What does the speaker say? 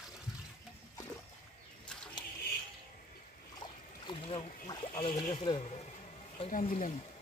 টান দিলাম।